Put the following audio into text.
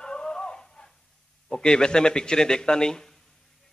Okay, वैसे मैं पिक्चरें देखता नहीं।